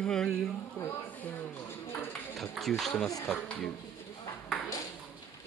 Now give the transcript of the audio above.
卓球してます、卓球。